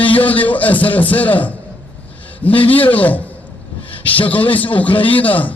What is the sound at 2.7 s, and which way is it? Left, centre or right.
Speech, left.